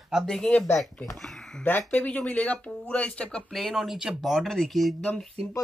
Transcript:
आप देखेंगे बैक पे भी जो मिलेगा पूरा इस टाइप का प्लेन और नीचे बॉर्डर देखिए एकदम सिंपल।